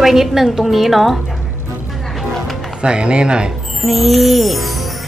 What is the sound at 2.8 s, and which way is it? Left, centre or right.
Speech, right.